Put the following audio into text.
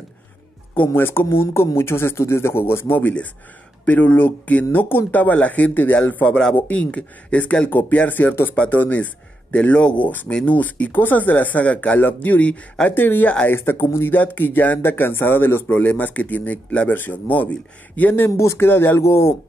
Como es común con muchos estudios de juegos móviles. Pero lo que no contaba la gente de Alpha Bravo Inc. es que al copiar ciertos patrones de logos, menús y cosas de la saga Call of Duty, atraería a esta comunidad que ya anda cansada de los problemas que tiene la versión móvil y anda en búsqueda de algo.